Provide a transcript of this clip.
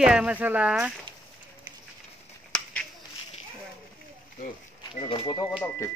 Ya, masalah. Tuh, ini kan foto.